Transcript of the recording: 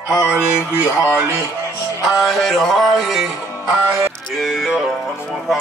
Harley, we Harley. I had a hard hit. Yeah, I'm the one.